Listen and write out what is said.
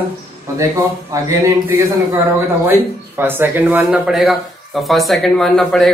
तो देखो again integration करोगे तो वही फर्स्ट सेकंड मानना पड़ेगा, तो फर्स्ट सेकंड मानना पड़ेगा।